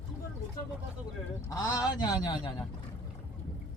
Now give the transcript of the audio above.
큰 거를 못 잡아봐서 그래. 아니야.